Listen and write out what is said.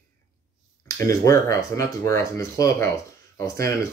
In this warehouse, or not this warehouse, in this clubhouse. I was standing in this